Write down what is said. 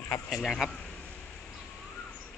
ครับ เห็นยังครับ